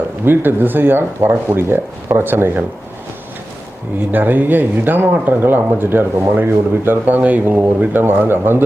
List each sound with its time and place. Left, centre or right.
0.3 s speech: right
4.1 s speech: right
8.0 s speech: right